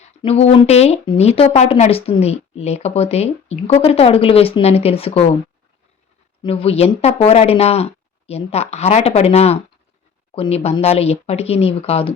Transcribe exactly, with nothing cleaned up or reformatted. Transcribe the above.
నువ్వు ఉంటే నీతో పాటు నడుస్తుంది, లేకపోతే ఇంకొకరితో అడుగులు వేస్తుందని తెలుసుకో. నువ్వు ఎంత పోరాడినా, ఎంత ఆరాటపడినా కొన్ని బంధాలు ఎప్పటికీ నీవు కాదు.